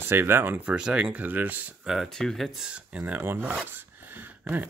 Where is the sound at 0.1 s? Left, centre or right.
Right.